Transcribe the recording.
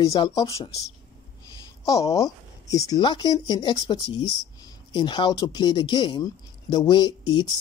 Options, or is lacking in expertise in how to play the game the way it.